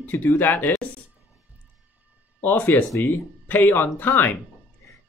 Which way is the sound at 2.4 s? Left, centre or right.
Left.